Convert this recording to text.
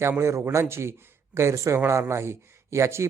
त्यामुळे रुग्णांची गैरसोय होणार नाही याची.